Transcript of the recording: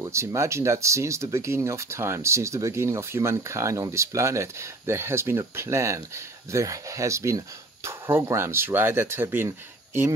Imagine that since the beginning of time, since the beginning of humankind on this planet, there has been a plan, there has been programs, right, that have been